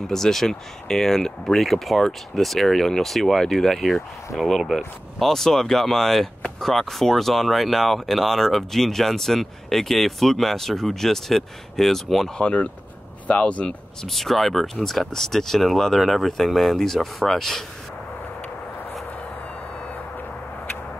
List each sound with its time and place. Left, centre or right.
0.0 s speech: centre
12.4 s speech: left
14.0 s speech: centre